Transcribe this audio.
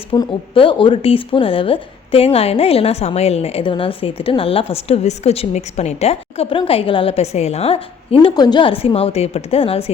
Spoon உப்பு, 1 teaspoon அளவு தேங்காய் எண்ணெய் இல்லைனா சமையல் எண்ணெய் எது வேணாலும் சேர்த்துட்டு நல்லா ஃபஸ்ட்டு விஸ்க் வச்சு மிக்ஸ் பண்ணிவிட்டு அதுக்கப்புறம் கைகளால் பிசையலாம். இன்னும் கொஞ்சம் அரிசி மாவு தேவைப்பட்டது, அதனால்.